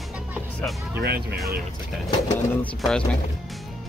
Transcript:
What's up? You ran into me earlier, it's okay. That doesn't surprise me.